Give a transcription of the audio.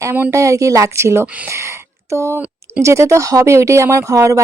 এমনটাই আর কি লাগছিল। তো যেতে তো হবে, ওইটাই আমার ঘর।